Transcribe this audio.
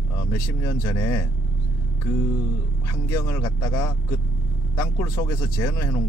몇십 년 전에 그 환경을 갖다가 그 땅굴 속에서 재현을 해 놓은.